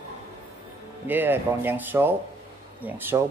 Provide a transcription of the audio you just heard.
Với con dàn số.